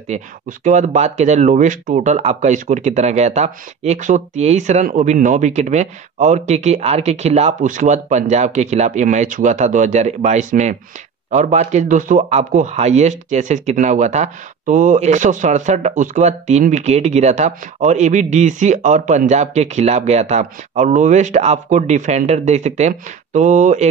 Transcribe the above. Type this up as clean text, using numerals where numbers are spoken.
हैं। उसके बाद बात किया जाए लोवेस्ट टोटल आपका स्कोर कितना गया था, 123 रन, वो भी 9 विकेट में, और केकेआर के खिलाफ, उसके बाद पंजाब के खिलाफ ये मैच हुआ था 2022 में। और बात की दोस्तों आपको हाईएस्ट चेसेस कितना हुआ था, तो 167, उसके बाद 3 विकेट गिरा था और ये भी डीसी और पंजाब के खिलाफ गया था। और लोवेस्ट आपको डिफेंडर देख सकते हैं तो।